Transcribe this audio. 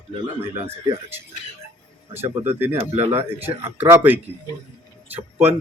आपल्याला महिलांसाठी आरक्षित झालेलं आहे. अशा पद्धतीने आपल्याला 111पैकी 56.